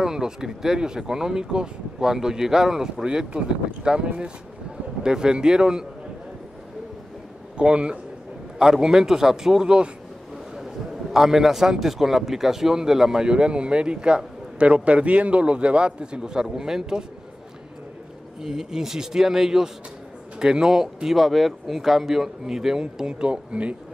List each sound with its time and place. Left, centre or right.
0.0 s a man's voice: centre
7.5 s speech: right
8.5 s a man's voice: centre
10.5 s a man's voice: centre
18.4 s a man's voice: centre; by 23.8 s right